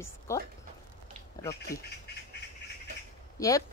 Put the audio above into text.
꽃 이렇게.